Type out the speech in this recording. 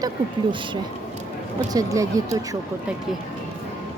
Та куплю ще. Оце для діточок отакі.